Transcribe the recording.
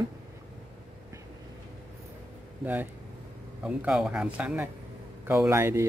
Đây, ống cầu hàn sẵn này. Cầu này thì